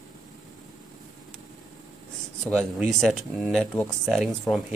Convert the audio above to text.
So guys, reset network settings from